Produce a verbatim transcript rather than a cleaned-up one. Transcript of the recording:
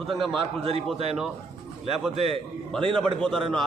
అద్భుతంగా మార్పులు జరిగిపోతాయనో లేకపోతే బలహీన పడిపోతారనో.